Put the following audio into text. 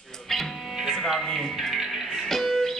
It's about me.